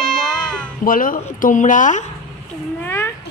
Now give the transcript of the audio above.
বলো তোমরা।